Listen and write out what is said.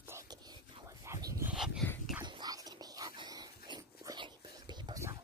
Now we're very near. Dragonflies can hear really big people, so.